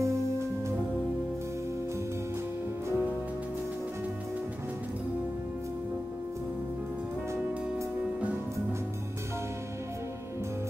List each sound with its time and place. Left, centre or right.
0.0 s music: right
8.0 s music: centre